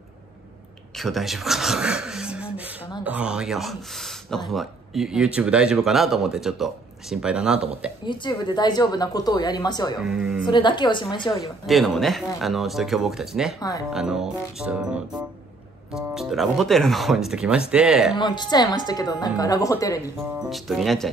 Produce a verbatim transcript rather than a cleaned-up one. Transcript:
今日大丈夫かな。何ですか何ですか。ああ、いや、なんかほら、YouTube 大丈夫かなと思って、ちょっと心配だなと思って。 YouTube で大丈夫なことをやりましょうよ。それだけをしましょうよ。っていうのもね、はい、あのちょっと今日僕たちね、はい、あのちょっとあのちょっとラブホテルの方にちょっと来まして、もう来ちゃいましたけど、なんかラブホテルに、ちょっとりなちゃん。